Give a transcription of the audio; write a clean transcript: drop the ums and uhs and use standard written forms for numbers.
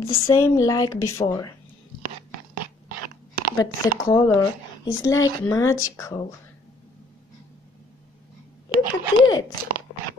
The same like before, but the color is like magical. Look at it.